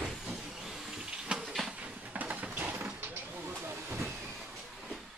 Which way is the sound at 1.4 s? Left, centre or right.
Centre.